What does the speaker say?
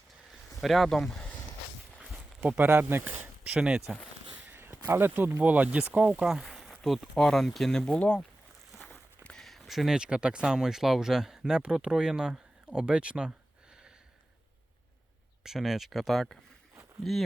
Рядом попередник пшениця. Але тут була дисковка, тут оранки не було. Пшеничка так само йшла вже не протруєна, обична пшеничка, так. І